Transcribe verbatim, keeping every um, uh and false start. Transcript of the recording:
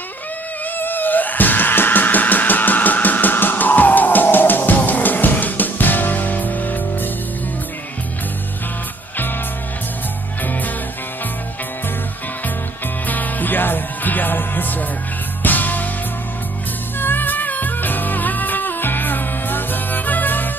You got it, you got it, that's right.